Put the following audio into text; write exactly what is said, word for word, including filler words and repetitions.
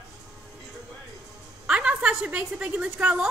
I'm not Sasha Banks, a Becky Lynch girl.